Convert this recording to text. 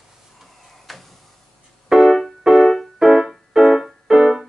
(no speech)